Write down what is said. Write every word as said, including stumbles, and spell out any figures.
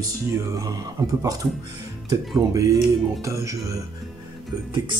Ici euh, un peu partout, peut-être plombé, montage euh, textile.